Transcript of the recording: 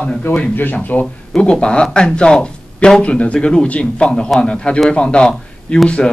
呢，各位你们就想说，如果把它按照标准的这个路径放的话呢，它就会放到 user。